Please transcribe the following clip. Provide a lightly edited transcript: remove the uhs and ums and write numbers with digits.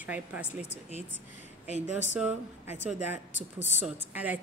Dry parsley to it, and also I told her to put salt, and I